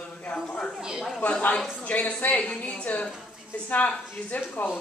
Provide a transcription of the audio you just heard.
McGow Park. But like Jada said, you need to, it's not your zip code.